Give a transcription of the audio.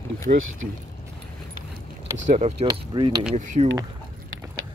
Diversity instead of just breeding a few.